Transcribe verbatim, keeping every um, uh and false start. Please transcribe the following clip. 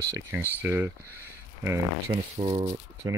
Against the uh, twenty-four, twenty.